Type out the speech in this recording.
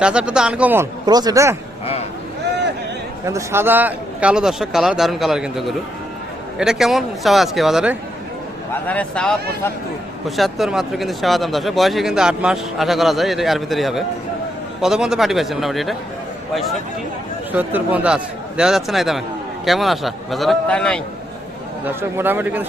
চাচারটা তো uncommon cross এটা, কিন্তু সাদা কালো দর্শক, কালার দারুণ কালার কিন্তু গরু। এটা কেমন চাওয়া আজকে বাজারে? বাজারে চাওয়া 75। 75 মাত্র কিন্তু চাওয়া দাম দর্শক। বয়সে কিন্তু 8 মাস আশা করা যায়, এটা এর ভিতরেই হবে। কত পর্যন্ত পাটি পাইছে মোটামুটি এটা? 65। 70 পর্যন্ত আছে, দেওয়া যাচ্ছে না এই দামে। কেমন আশা বাজারে? তা নাই। দর্শক মোটামুটি কিন্তু।